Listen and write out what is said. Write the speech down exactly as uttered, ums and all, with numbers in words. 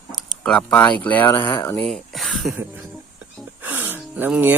กลับมาอีกแล้วนะฮะวันนี้ น้ำเงี้ยว